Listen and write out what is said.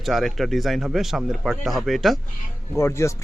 আরেকটা ডিজাইন হবে, সামনের পার্টটা হবে এটা গর্জিয়াস।